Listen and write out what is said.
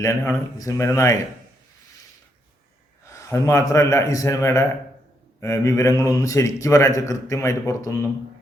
വില്ലനാണ് ഈ സിനിമയുടെ നായകൻ. അത് മാത്രമല്ല, ഈ സിനിമയുടെ വിവരങ്ങളൊന്നും ശരിക്കും പറയാൻ കൃത്യമായിട്ട് പുറത്തൊന്നും.